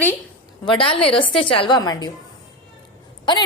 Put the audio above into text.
વડાલને રસ્તે ચાલવા માંડ્યું. અને